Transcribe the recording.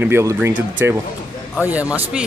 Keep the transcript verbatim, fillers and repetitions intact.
Be able to bring to the table? Oh yeah, my speed.